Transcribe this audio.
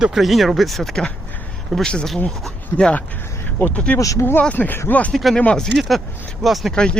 В країні робитися така, вибачте за слово, хуйня. От потрібно, щоб був власник, власника нема звіта, власника є.